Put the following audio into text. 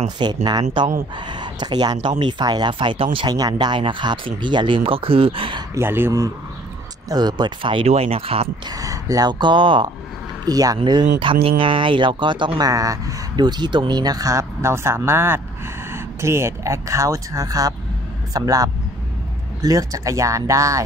เศสนั้นต้อง จักรยานต้องมีไฟและไฟต้องใช้งานได้นะครับ สิ่งที่อย่าลืมก็คืออย่าลืมเปิดไฟด้วยนะครับ แล้วก็ อีกอย่างหนึ่งทำยังไงเราก็ต้องมาดูที่ตรงนี้นะครับ เราสามารถ create account นะครับ สำหรับ เลือกจักรยานได้